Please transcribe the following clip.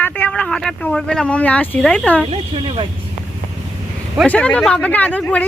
রাতে আমরা হঠাৎ খবর পেলাম আমি আসছি, তাই তো? বাবাকে আদর করে।